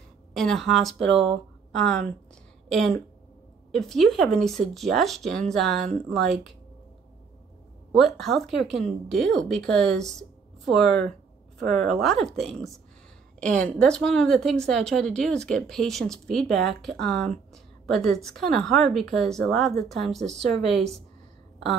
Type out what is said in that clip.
in a hospital. And if you have any suggestions on like what healthcare can do, because for a lot of things, and that's one of the things that I try to do is get patients' feedback. But it's kind of hard because a lot of the times the surveys,